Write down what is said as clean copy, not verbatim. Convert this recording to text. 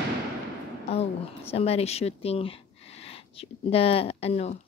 Oh, somebody shooting the ano.